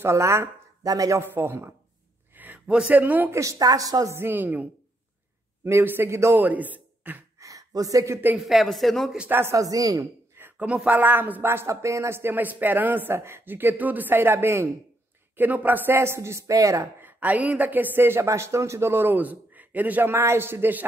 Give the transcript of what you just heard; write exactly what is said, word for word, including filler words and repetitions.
Consolar da melhor forma. Você nunca está sozinho, meus seguidores. Você que tem fé, você nunca está sozinho. Como falarmos, basta apenas ter uma esperança de que tudo sairá bem. Que no processo de espera, ainda que seja bastante doloroso, ele jamais te deixará.